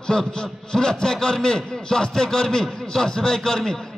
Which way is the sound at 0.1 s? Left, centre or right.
Centre.